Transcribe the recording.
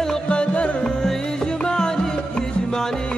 القدر يجمعني يجمعني.